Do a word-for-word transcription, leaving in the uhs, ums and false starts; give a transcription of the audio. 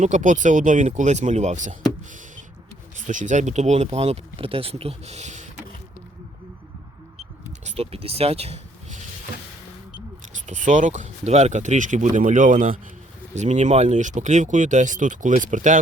Ну, капот все одно він колись малювався. сто шістдесят, бо то було непогано притиснуто. сто п'ятдесят, сто сорок. Дверка трішки буде мальована з мінімальною шпаклівкою, десь тут колись притерли.